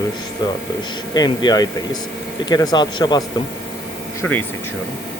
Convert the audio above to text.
Sağ tuş. MDI'dayız. Bir kere sağ tuşa bastım. Şurayı seçiyorum.